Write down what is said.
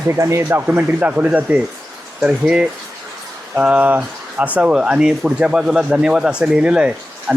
ठिकाणी डॉक्युमेंटरी दाखवली जाते, तर हे असावं आणि पुढच्या बाजूला धन्यवाद असं लिहिलेलं आहे. आणि.